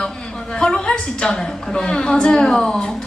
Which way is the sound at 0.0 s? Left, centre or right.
Centre.